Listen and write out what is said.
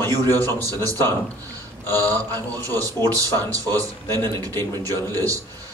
Mayur here from Cinestaan. I'm also a sports fan first, then an entertainment journalist.